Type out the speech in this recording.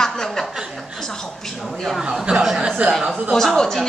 了我，他说好漂亮，好漂亮，是啊，老师。我说我今天。